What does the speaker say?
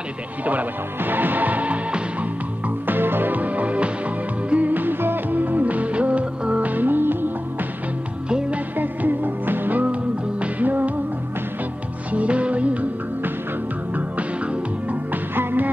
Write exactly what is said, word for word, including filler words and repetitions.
ねて聞いてもらいましょう。偶然のように手渡すつもりの白い花。